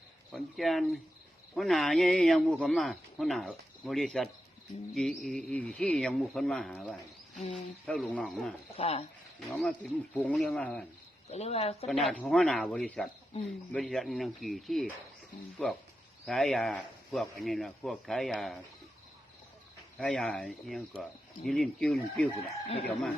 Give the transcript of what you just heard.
ขอนแก่น หัวหน้าใหญ่ยังหมู่เขามาหัวหน้าบริษัท GEEC ยังหมู่เพิ่นมาหาว่า เท่าลูกน้องมา ค่ะ น้องมาเป็นฝูงเรียกมาว่า ก็เลยว่า ขนาดหัวหน้าบริษัท บริษัทนังกี่ที่ พวกขายยาพวกอันนี้นะพวกขายยา ขายยาอิหยังก็นี่ลิ้นจิ้วลิ้นจิ้วพุ่นน่ะเขาเจ้ามา